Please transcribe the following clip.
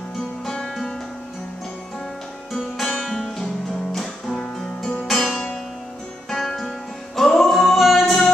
Oh, I know.